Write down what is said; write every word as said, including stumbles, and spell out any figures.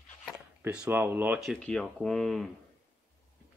Pessoal, lote aqui, ó, com